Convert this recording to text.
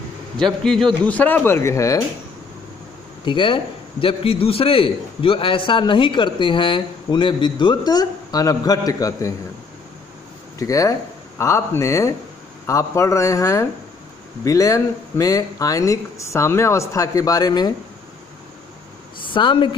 जबकि जो दूसरा वर्ग है, ठीक है, जबकि दूसरे जो ऐसा नहीं करते हैं उन्हें विद्युत अनवघट्य कहते हैं। ठीक है, आप पढ़ रहे हैं विलयन में आयनिक साम्यावस्था के बारे में। साम्य।